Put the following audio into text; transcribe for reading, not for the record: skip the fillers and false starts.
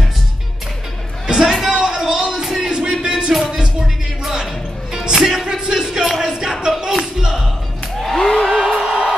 Because I know out of all the cities we've been to on this 40-day run, San Francisco has got the most love.